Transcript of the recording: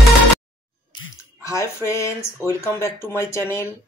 Hi friends, welcome back to my channel.